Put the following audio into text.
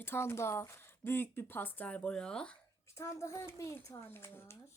Bir tane daha büyük bir pastel boya. Bir tane daha bir tane var.